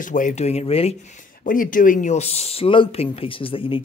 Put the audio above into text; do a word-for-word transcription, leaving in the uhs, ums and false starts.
Way of doing it really. When you're doing your sloping pieces that you need